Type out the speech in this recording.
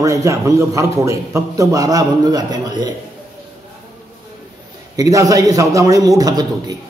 याचे अभंग फार थोडे, फक्त 12 अभंग गाथ्यामध्ये आहे. एकदा असं आहे की सावतामाळी मोठ हाकत होते.